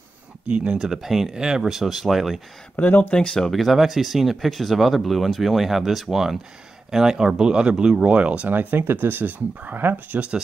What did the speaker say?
Eaten into the paint ever so slightly, but I don't think so, because I've actually seen pictures of other blue ones. We only have this one, or other blue royals, and I think that this is perhaps just a